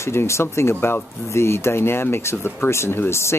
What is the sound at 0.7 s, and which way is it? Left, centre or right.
Speech, left.